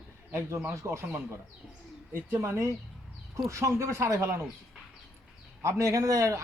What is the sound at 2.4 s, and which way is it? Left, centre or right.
Speech, right.